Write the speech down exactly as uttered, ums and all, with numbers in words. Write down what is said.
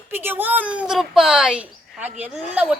ಒಂದು ರೂಪಾಯಿ. ಹಾಗೆ ಎಲ್ಲ.